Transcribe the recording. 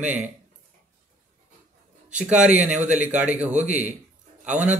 ಶಿಕಾರಿಯ ನೆವದಲ್ಲಿ ಕಾಡಿಗೆ ಹೋಗಿ ಅವನ.